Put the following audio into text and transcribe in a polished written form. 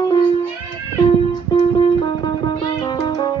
(no speech)